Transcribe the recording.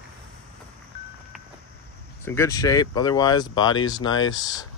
It's in good shape. Otherwise, the body's nice.